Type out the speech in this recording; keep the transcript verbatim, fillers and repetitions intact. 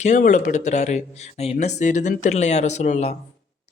கேவலப்படுத்துகிறாரு. நான் என்ன செய்யறதுன்னு தெரியல யா ரசூலுல்லாஹ்.